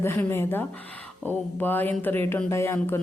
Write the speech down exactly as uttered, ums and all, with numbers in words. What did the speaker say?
దాని మీద. ఓ బా, ఇంత రేటు ఉంటాయి అనుకున్నాను.